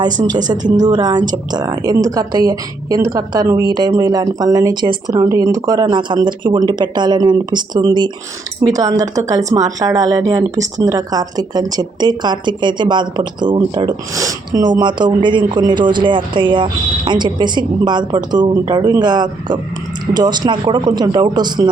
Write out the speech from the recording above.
పాయసం చేస్తే తిందువురా అని చెప్తారా. ఎందుకు అత్తయ్య, ఎందుకు అత్త నువ్వు ఈ టైంలో ఇలాంటి పనులన్నీ చేస్తున్నావు అంటే, ఎందుకోరా నాకు అందరికీ వండి పెట్టాలని అనిపిస్తుంది, మీతో అందరితో కలిసి మాట్లాడాలని అనిపిస్తుందిరా కార్తిక్ అని చెప్తే కార్తిక్ అయితే బాధపడుతూ ఉంటాడు. నువ్వు మాతో ఉండేది ఇంకొన్ని రోజులే అత్తయ్య అని చెప్పేసి బాధపడుతూ ఉంటాడు. ఇంకా జ్యోత్స్నకు కూడా కొంచెం డౌట్ వస్తుంది.